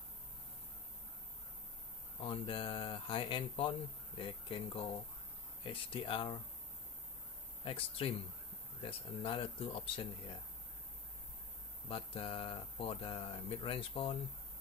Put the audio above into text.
On the high-end phone, they can go HDR Extreme. There's another two option here. But for the mid-range phone,